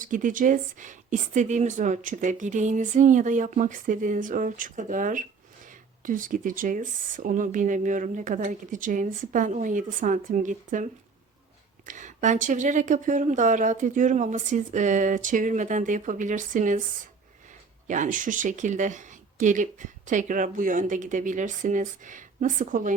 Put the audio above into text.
Gideceğiz. İstediğimiz ölçüde, bileğinizin ya da yapmak istediğiniz ölçü kadar düz gideceğiz. Onu bilemiyorum ne kadar gideceğinizi. Ben 17 santim gittim. Ben çevirerek yapıyorum, daha rahat ediyorum ama siz çevirmeden de yapabilirsiniz. Yani şu şekilde gelip tekrar bu yönde gidebilirsiniz. Nasıl kolay.